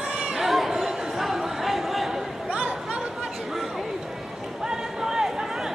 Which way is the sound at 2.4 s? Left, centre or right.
Right.